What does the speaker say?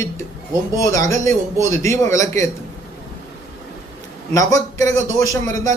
9 அகல்லை 9 தீபம் விளக்கேற்று. நவக்கிரக தோஷம் இருந்தால்.